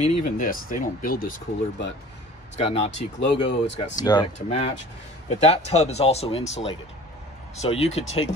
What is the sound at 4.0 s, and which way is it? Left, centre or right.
Speech, centre.